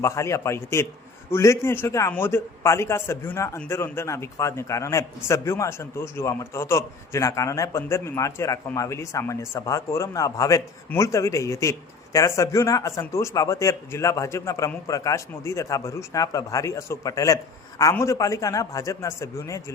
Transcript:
બહાલી અપાઈ હતી. ઉલ્લેખનીય છે કે આમોદ પાલિકા સભ્યોના અંદરો અંદરના વિખવાદને કારણે સભ્યોમાં અસંતોષ જોવા મળતો હતો, જેના કારણે 15મી માર્ચે રાખવામાં આવેલી સામાન્ય સભા કોરમના અભાવે મુલતવી રહી હતી. ત્યારે સભ્યોના અસંતોષ બાબતે જિલ્લા ભાજપના પ્રમુખ પ્રકાશ મોદી તથા ભરૂચના પ્રભારી અશોક પટેલે આમોદ પાલિકાના ભાજપના સભ્યોને જિલ્લા